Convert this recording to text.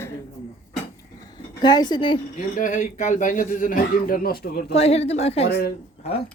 খাইছি নি। ডিমটা এই কাল ভাঙে দিয়েছেন, এই ডিমটা নষ্ট করতে। কয় হেরে দিমা খাইছ? হ্যাঁ।